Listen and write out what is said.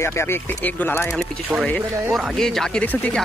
यहाँ पे एक जो नाला है हमने पीछे छोड़ रहे हैं और आगे जाके देख सकते हैं कि।